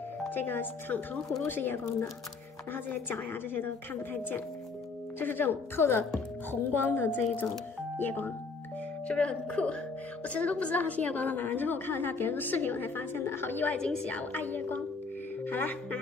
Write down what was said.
这个糖葫芦是夜光的，然后这些脚呀这些都看不太见，就是这种透着红光的这一种夜光，是不是很酷？我其实都不知道它是夜光的，买完之后我看了一下别人的视频，我才发现的，好意外惊喜啊！我爱夜光。好了，那。